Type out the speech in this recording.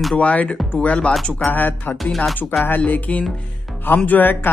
Android 12 आ चुका है, 13 आ चुका है, लेकिन हम जो है।